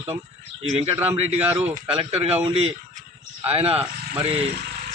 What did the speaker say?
ఈ వెంకట్రామరెడ్డి గారు కలెక్టర్గా ఉండి ఆయన మరి.